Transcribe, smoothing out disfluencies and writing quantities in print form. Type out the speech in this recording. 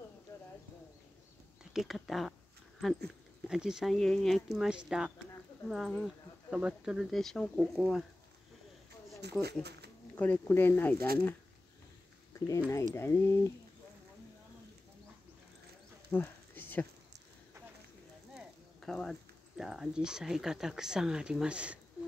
竹方あじさい園へ来ました。うわあ、変わっとるでしょう、ここは。すごい。これくれないだね。くれないだね。うわ、変わったアジサイがたくさんあります。